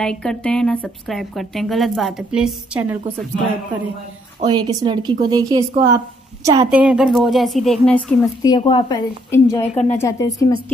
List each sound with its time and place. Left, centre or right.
0.0 s a woman's voice: centre
4.4 s a woman's voice: centre
8.4 s a woman's voice: centre